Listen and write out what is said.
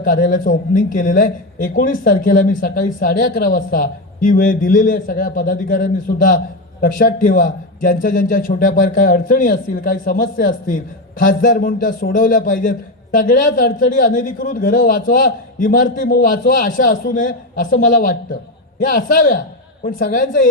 कार्यालयाचं ओपनिंग केलेलं आहे. 19 तारखेला मी सकाळी 11:30 वाजता ही वेळ दिलेली आहे. सगळ्या पदाधिकाऱ्यांनी सुद्धा लक्षात ठेवा, ज्यांच्या ज्यांच्या छोट्याफार काही अडचणी असतील, काही समस्या असतील, खासदार म्हणून त्या सोडवल्या पाहिजेत. सगळ्याच अडचणी अनधिकृत घरं वाचवा, इमारती वाचवा अशा असू नये असं मला वाटतं. हे असाव्या, पण सगळ्यांचं.